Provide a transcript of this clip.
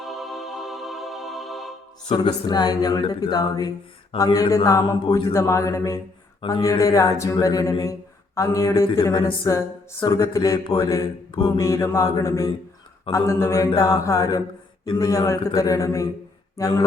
സ്വർഗസ്ഥനായ ഞങ്ങളുടെ പിതാവേ, അങ്ങയുടെ നാമം പൂജിതമാകണമേ. അങ്ങയുടെ രാജ്യം വരണമേ. അങ്ങയുടെ തിരുമനസ് സ്വർഗത്തിലെ പോലെ ഭൂമിയിലുമാകണമേ. അന്നു വേണ്ട ആഹാരം ഇന്ന് ഞങ്ങൾക്ക് തരണമേ. ഞങ്ങളോട്